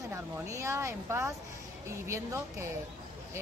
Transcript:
En armonía, en paz y viendo que